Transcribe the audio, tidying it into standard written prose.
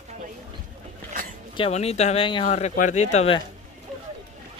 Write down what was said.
Qué bonitos se ven esos recuerditos, ve.